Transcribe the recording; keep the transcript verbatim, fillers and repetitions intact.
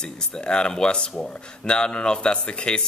The Adam West wore. Now, I don't know if that's the case.